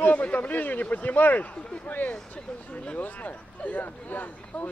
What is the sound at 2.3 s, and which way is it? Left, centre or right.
Speech, left.